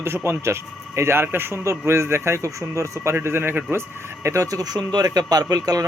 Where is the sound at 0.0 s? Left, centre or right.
Right.